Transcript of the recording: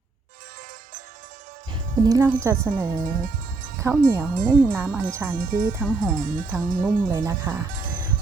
วันนี้เราจะเสนอข้าวเหนียวนึ่งน้ำอัญชันที่ทั้งหอมทั้งนุ่มเลยนะคะ